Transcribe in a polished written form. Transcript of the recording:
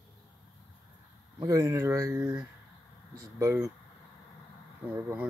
I'm gonna end it right here. This is Bo from Rebel Hunter.